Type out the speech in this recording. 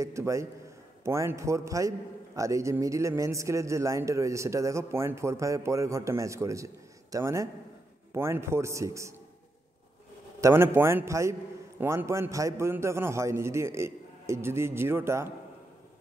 দেখতে পাই 0.45, আর এই যে মিডিলে মেন স্কেলের যে লাইনটা রয়েছে সেটা দেখো 0.45-এর পরের ঘরটা ম্যাচ করেছে, তার মানে 0.46, তার মানে 0.5 1.5 পর্যন্ত এখনও হয়নি। যদি জিরোটা।